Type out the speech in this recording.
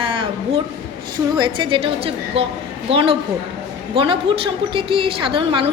Vote শুরু হয়েছে, যেটা হচ্ছে গণভোট। গণভোট সম্পর্কে কি সাধারণ মানুষ